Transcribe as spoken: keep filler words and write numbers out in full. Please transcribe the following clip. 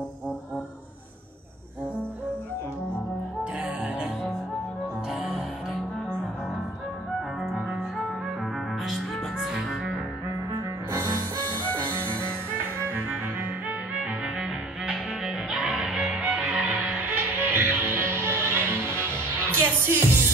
Guess who?